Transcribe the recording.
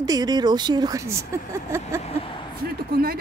でいろいろ教えるからさ。それとこの間。